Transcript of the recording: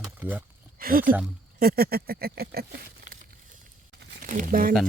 เกือบซ้ำ อีกบาน กัน